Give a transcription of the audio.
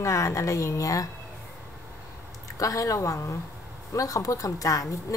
งานอะไรอย่างเงี้ย ก็ให้ระวังเรื่องคำพูดคำจานิดนึง